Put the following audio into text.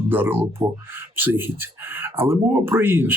Вдарило по психіці. Але мова про інше.